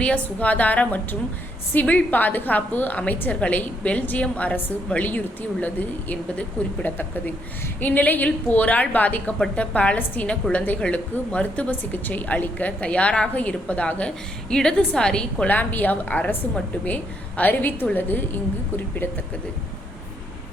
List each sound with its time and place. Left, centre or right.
0.0 s a woman's voice: left
7.8 s a woman's voice: left
14.5 s a woman's voice: centre
15.4 s a woman's voice: left